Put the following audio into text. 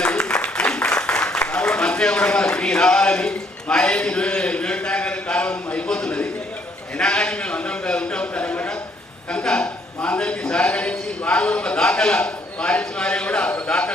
కాబట్టి మంత్రి కూడా మనకి తిరిగి రావాలని మా అయితే 27 తారీఖు కాలం అయిపోతున్నది. అయినా కానీ మేము అందరం ఉంటాం అనమాట. కనుక మా అందరికీ సహకరించి వారు ఒక దాఖల వారించి వారే కూడా ఒక దాఖల.